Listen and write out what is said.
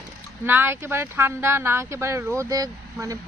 না একেবারে ঠান্ডা, না একেবারে রোদে, মানে।